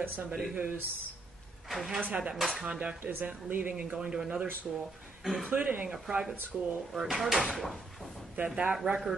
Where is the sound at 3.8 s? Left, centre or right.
Right.